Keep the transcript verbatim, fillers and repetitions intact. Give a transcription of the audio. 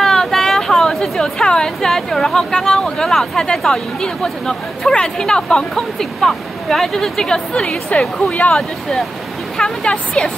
Hello，大家好，我是韭菜玩家九。然后刚刚我跟老蔡在找营地的过程中，突然听到防空警报，原来就是这个四里水库要就是他们叫泄。